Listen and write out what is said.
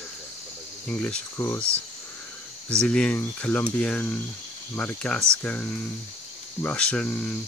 English, of course, Brazilian, Colombian, Madagascan, Russian,